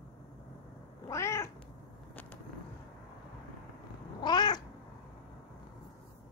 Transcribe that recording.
(no speech)